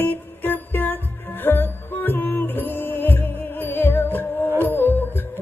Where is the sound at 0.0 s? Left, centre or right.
Left.